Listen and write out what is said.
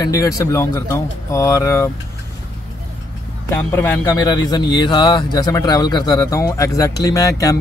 चंडीगढ़ से बिलोंग करता हूँ और कैंपर वैन का मेरा रीज़न ये था, जैसे मैं ट्रैवल करता रहता हूँ, एग्जैक्टली मैं।